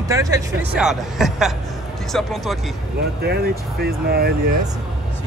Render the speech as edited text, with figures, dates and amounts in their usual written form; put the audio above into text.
Lanterna já é diferenciada. O que que você aprontou aqui? Lanterna a gente fez na LS.